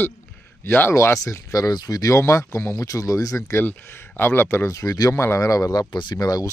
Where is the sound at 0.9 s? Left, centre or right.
Left.